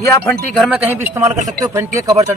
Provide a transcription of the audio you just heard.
ये आप फंटी घर में कहीं भी इस्तेमाल कर सकते हो। फंटी कवर।